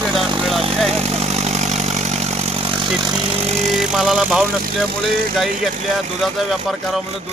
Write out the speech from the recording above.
वेळ आली आहे. शेती मालाला भाव नसल्यामुळे गाई घेतल्या, दुधाचा व्यापार करावा म्हणलं. दूध.